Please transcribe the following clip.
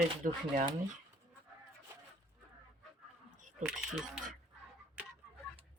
Духмяний. Штук 6.